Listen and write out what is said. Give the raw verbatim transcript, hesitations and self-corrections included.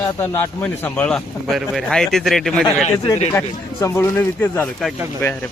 आता आठ महिने सांभाळला. बरं बरं, हाय तेच रेट मध्ये भेटेल. तेच rate आहे, काय सांभाळून बी तेच झालं, काय करणार. बरं.